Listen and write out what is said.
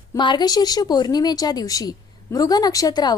मार्गशीर्ष पौर्णिमेच्या दिवशी मृग नक्षत्रावर.